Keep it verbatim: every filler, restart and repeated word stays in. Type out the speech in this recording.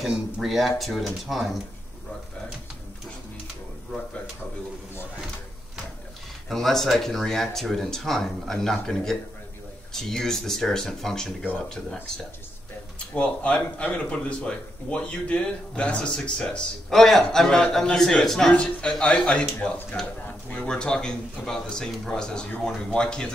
Can react to it in time. Rock back and push the knee forward. Rock back probably a little bit more. Unless I can react to it in time, I'm not going to get to use the Stereosynth function to go up to the next step. Well, I'm, I'm gonna put it this way. What you did, that's a success. Oh yeah, I'm Right. You're not, I'm not saying good. it's not. You're, I, I, I, well, we- we're talking about the same process. You're wondering why can't